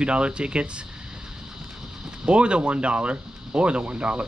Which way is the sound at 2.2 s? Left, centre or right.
Right.